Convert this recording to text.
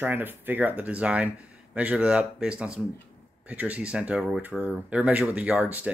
Trying to figure out the design, measured it up based on some pictures he sent over, which were measured with a yardstick.